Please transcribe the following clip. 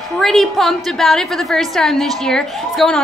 Pretty pumped about it for the first time this year. It's going on.